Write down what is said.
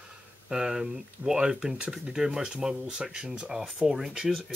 What I've been typically doing most of my wall sections are 4 inches.